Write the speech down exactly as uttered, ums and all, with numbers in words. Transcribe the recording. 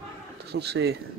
Doesn't say.